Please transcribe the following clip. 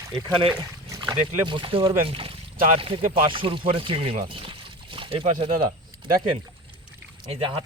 এখানে দেখলে বুঝতে পারবেন 400 থেকে 500-র উপরে চিংড়ি মাছ। এই পাশে দাদা দেখেন, এই যে হাত।